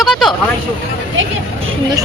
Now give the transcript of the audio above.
কত? সুন্দর।